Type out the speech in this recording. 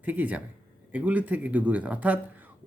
থেকেই যাবে। এগুলি থেকে একটু দূরে, অর্থাৎ।